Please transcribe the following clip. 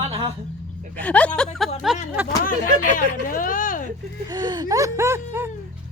เจ้าไปตรวจงานแล้วบ่แล้วแล้วเด้อ